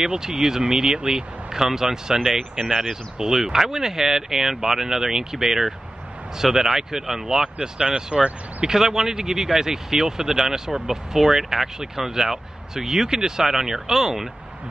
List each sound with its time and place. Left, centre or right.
0.0 s speech: right
7.8 s speech: right
8.6 s speech: centre